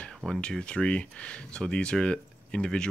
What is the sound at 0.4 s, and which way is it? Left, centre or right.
Speech, centre.